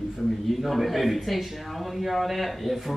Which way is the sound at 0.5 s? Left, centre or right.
Centre.